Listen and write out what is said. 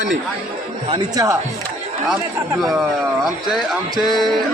आणि चहा आमचे.